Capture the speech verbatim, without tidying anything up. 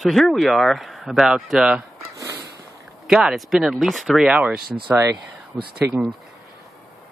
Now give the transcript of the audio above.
So here we are about, uh, God, it's been at least three hours since I was taking